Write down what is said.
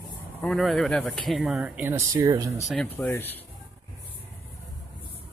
I wonder why they would have a Kmart and a Sears in the same place.